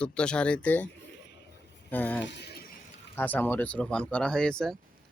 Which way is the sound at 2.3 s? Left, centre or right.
Left.